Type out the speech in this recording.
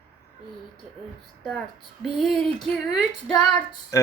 1, 2, 3, 4. 1, 2, 3, 4.